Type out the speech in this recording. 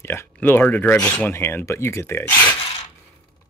Yeah, a little hard to drive with one hand, but you get the idea.